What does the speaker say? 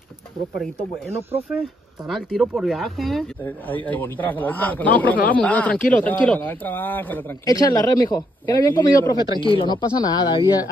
Puro parguito bueno, profe. Están al tiro por viaje. Ahí, trájalo, ahí trájalo. Vamos, profe, vamos, vamos, tranquilo, tranquilo. Ahí trabájalo, tranquilo. Echa la red, mijo. Viene bien comido, profe, tranquilo, no pasa nada. Ahí,